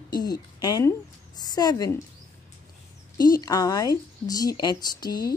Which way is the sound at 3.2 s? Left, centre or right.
Centre.